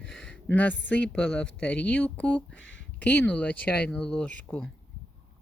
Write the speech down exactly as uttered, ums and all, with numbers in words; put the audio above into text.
Насипала в тарілку, кинула чайну ложку.